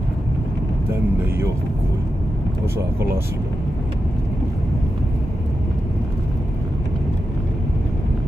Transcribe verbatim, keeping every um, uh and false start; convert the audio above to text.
Tänne johkui. Osaako Laslo?